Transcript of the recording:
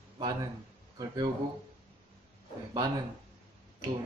많은 걸 배우고, 네, 많은 도움이.